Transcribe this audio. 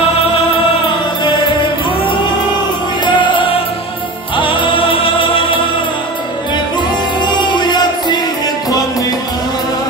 Aleluia, aleluia, ție, Doamne.